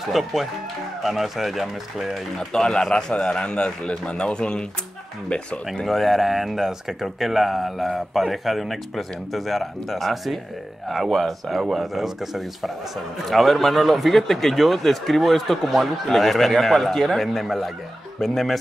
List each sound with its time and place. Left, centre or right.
0.1 s speech: centre
2.3 s speech: centre
5.9 s speech: centre